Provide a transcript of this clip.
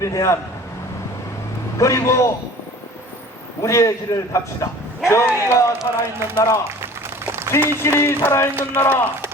대한 그리고 우리의 길을 갑시다. 정의가 살아있는 나라, 진실이 살아있는 나라.